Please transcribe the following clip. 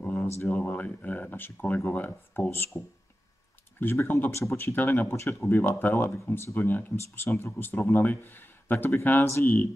sdělovali naši kolegové v Polsku. Když bychom to přepočítali na počet obyvatel, abychom si to nějakým způsobem trochu srovnali, tak to vychází.